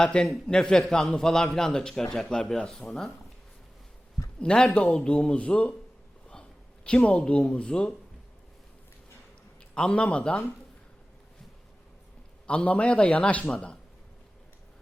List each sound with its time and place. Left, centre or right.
0.0 s a man's voice: centre
4.4 s a man's voice: centre
6.2 s a sound: centre
7.0 s a man's voice: centre
9.7 s a man's voice: centre
12.5 s a man's voice: left